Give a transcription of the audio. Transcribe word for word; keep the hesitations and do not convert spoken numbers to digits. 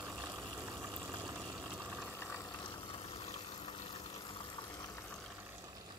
(no speech)